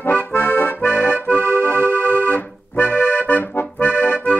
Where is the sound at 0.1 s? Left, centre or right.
Left.